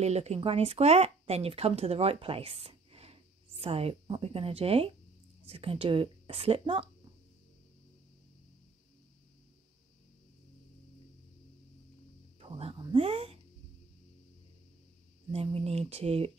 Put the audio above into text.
Looking granny square, then you've come to the right place. So what we're going to do is just going to do a slip knot. Pull that on there. And then we need to